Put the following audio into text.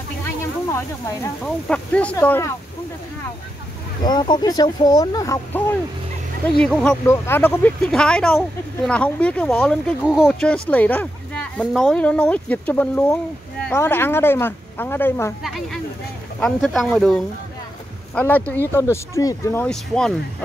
Tiếng Anh em không nói được mấy đâu. Không practice thôi. Không được học, không được học. Có cái cell phone nó học thôi. Cái gì cũng học được. À, đâu có biết tiếng Thái đâu. Từ nào không biết cái bỏ lên cái Google Translate đó. Mình nói nó nói dịch cho mình luôn. Đó, ăn ở đây mà, ăn ở đây mà. Dạ, anh ăn ở đây. Anh thích ăn ngoài đường. I like to eat on the street, it's fun.